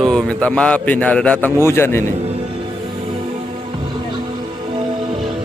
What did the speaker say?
Minta maaf ini ada datang hujan ini.